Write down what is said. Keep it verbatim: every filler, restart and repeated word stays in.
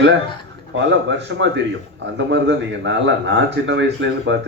இல்ல, பல வருஷமா தெரியும். அந்த மாதிரி தான் நீங்க. நல்லா நான் சின்ன வயசுல இருந்து பார்த்து.